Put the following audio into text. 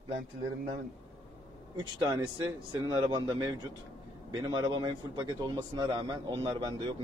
Eklentilerimden 3 tanesi senin arabanda mevcut. Benim arabam en full paket olmasına rağmen onlar bende yok.